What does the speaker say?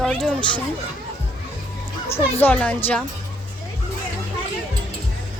Gördüğüm için çok zorlanacağım.